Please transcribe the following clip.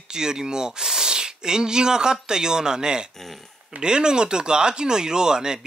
よりも、えんじがかったようなね、例のごとく秋の色はね。